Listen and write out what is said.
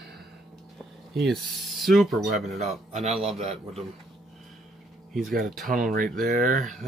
He is super webbing it up, and I love that with him. He's got a tunnel right there.